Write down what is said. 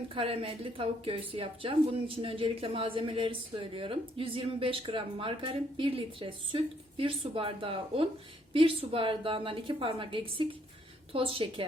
Karamelli tavuk göğsü yapacağım. Bunun için öncelikle malzemeleri söylüyorum. 125 gram margarin, 1 litre süt, 1 su bardağı un, 1 su bardağından 2 parmak eksik toz şeker.